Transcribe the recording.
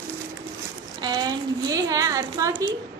And ये है अरफा की।